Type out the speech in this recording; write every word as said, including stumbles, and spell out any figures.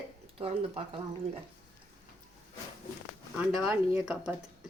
திறந்து பார்க்கலாம் வாங்க. ஆண்டவா நீயே காப்பாற்று.